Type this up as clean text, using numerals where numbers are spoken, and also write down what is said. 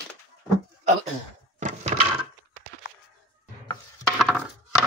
अब।